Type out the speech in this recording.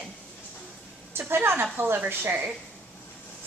To put on a pullover shirt,